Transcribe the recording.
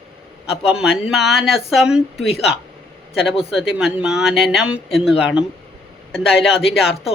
അപ്പം മന്മാനസം ത്വിഹ, ചില പുസ്തകത്തിൽ മന്മാനനം എന്ന് കാണും. എന്തായാലും അതിന്റെ അർത്ഥം.